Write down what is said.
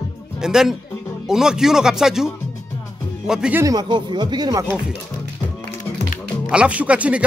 And then unua kiuno kabisa juu. Wapigeni makofi, wapigeni makofi. Alafu shuka chini.